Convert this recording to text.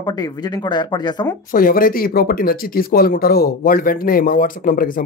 Property visiting కూడా ఏర్పాటు చేస్తాము. సో ఎవరైతే ఈ ప్రాపర్టీ నచ్చి తీసుకోవాలనుకుంటారో వాళ్ళు వెంటనే మా వాట్సాప్ నెంబర్కి.